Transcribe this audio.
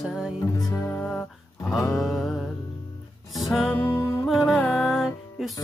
चाहिन्छ हर क्षण मलाई।